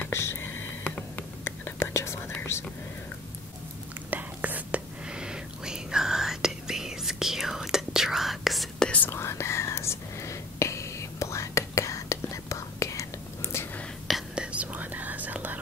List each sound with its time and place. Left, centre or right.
0.1 s a sound: left
0.8 s whispering: left
4.1 s whispering: right; by 8.8 s centre
8.8 s whispering: centre
9.1 s whispering: left
14.3 s whispering: centre